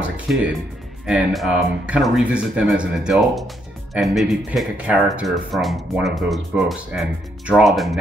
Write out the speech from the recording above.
Was a kid and kind of revisit them as an adult and maybe pick a character from one of those books and draw them.